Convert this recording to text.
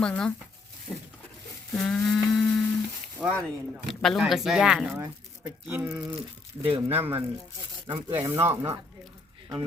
เบิ่งเนาะ ว่านี่ ปลาลุงกับสิย่านะ ไปกินดื่มน้ำมันน้ำเอื้อยน้ำนอกเนาะ